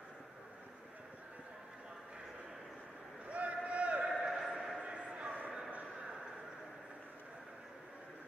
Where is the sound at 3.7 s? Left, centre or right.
Right.